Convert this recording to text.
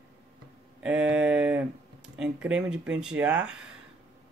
Em creme de pentear.